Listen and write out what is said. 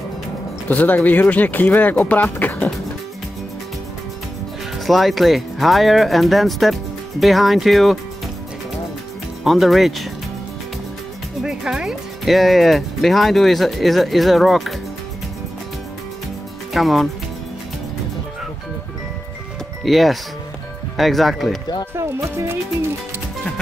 To se tak výhružně kýve jak oprátka. Slightly higher and then step behind you on the ridge. Behind? Yeah. Behind you is a rock. Come on. Yes, exactly. So motivating.